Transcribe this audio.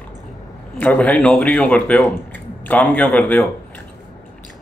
अरे भाई नौकरी क्यों करते हो, काम क्यों करते हो?